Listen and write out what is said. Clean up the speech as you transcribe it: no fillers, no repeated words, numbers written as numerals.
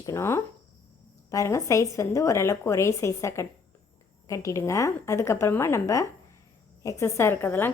பாருங்கள், சைஸ் வந்து ஓரளவுக்கு ஒரே சைஸாக கட்டிடுங்க. அதுக்கப்புறமா நம்ம எக்ஸஸாக இருக்கிறதெல்லாம்.